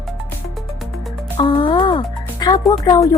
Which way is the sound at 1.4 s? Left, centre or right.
Centre.